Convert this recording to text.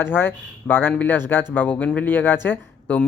হয় বাগানবিলাস গাছ বা বোগেনভেলিয়া গাছে। তো।